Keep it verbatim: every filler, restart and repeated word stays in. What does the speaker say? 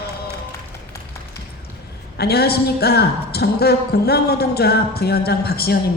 안녕하십니까. 전국 공무원 노동조합 부위원장 박시연입니다.